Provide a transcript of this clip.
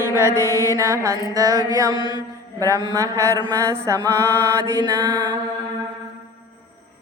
तेन हन्तव्यं ब्रह्मकर्म समाधिना.